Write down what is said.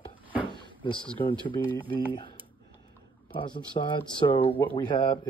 This is going to be the positive side. So what we have